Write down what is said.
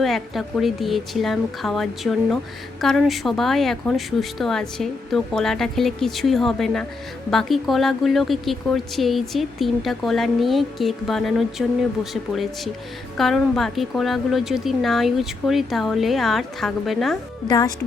একটা করে দিয়েছিলাম খাওয়ার জন্য, কারণ সবাই এখন সুস্থ আছে, তো কলাটা খেলে কিছুই হবে না। বাকি কলাগুলোকে কি করছি, এই যে তিনটা কলা নিয়ে কেক বানানোর জন্য বসে পড়েছি, কারণ বাকি কলাগুলো যদি না ইউজ করি তাহলে আর থাকবে না। ডাস্ট।